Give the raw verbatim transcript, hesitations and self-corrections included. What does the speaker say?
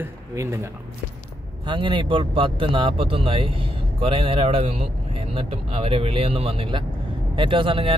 വീണ്ടും കാണാം. അങ്ങനെ ഇപ്പോൾ പത്ത് നാൽപ്പത്തൊന്നായി. കുറേ നേരം അവിടെ നിന്നു, എന്നിട്ടും അവരെ വിളിയൊന്നും വന്നില്ല. ഏറ്റവും അവസാനം ഞാൻ.